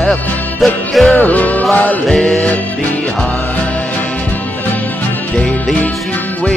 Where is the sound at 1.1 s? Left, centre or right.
Left.